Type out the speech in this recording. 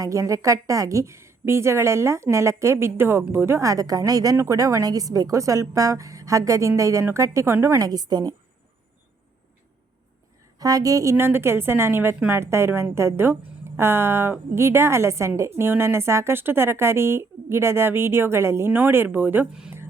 ಅಂದರೆ ಕಟ್ಟಾಗಿ ಬೀಜಗಳೆಲ್ಲ ನೆಲಕ್ಕೆ ಬಿದ್ದು ಹೋಗ್ಬೋದು. ಆದ ಕಾರಣ ಇದನ್ನು ಕೂಡ ಒಣಗಿಸಬೇಕು. ಸ್ವಲ್ಪ ಹಗ್ಗದಿಂದ ಇದನ್ನು ಕಟ್ಟಿಕೊಂಡು ಒಣಗಿಸ್ತೇನೆ. ಹಾಗೆ ಇನ್ನೊಂದು ಕೆಲಸ ನಾನಿವತ್ತು ಮಾಡ್ತಾ ಇರುವಂಥದ್ದು ಗಿಡ ಅಲಸಂಡೆ. ನೀವು ನನ್ನ ಸಾಕಷ್ಟು ತರಕಾರಿ ಗಿಡದ ವಿಡಿಯೋಗಳಲ್ಲಿ ನೋಡಿರ್ಬೋದು.